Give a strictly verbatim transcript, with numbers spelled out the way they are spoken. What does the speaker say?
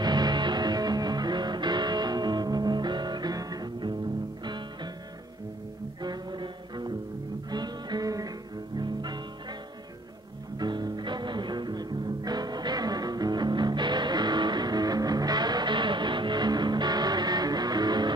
(no speech)